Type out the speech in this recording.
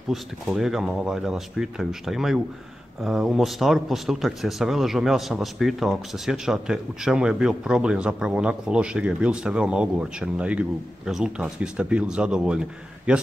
Pustiti kolegama da vas pitaju šta imaju. U Mostaru posle utakmice sa Veležom ja sam vas pitao, ako se sjećate, u čemu je bio problem zapravo onako loše igre. Bili ste veoma ogorčeni na igru, rezultatski ste bili zadovoljni. Jeste